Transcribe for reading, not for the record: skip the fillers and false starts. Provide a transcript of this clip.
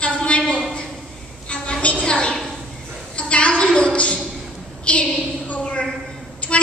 Of my book. And let me tell you, 1,000 books in over 20.